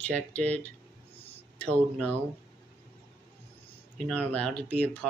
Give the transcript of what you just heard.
Rejected, told no, you're not allowed to be a part.